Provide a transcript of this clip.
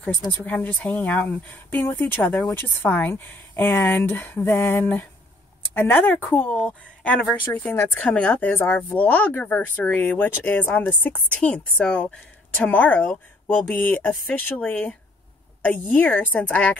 Christmas. We're kind of just hanging out and being with each other, which is fine. And then another cool anniversary thing that's coming up is our vlogiversary, which is on the 16th. So tomorrow will be officially a year since I